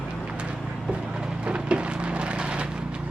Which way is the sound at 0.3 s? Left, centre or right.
Centre.